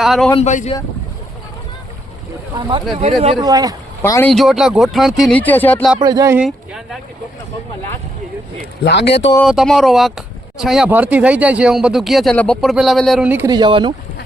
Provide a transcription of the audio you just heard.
આ રોહનભાઈ છે. અને ધીરે ધીરે પાણી જો એટલા ગોઠણથી નીચે છે, એટલે આપણે જાય. લાગે તો તમારો વાક છે. અહીંયા ભરતી થઈ જાય છે, હું બધું કહે છે, એટલે બપોર પહેલા વહેલું નીકળી જવાનું.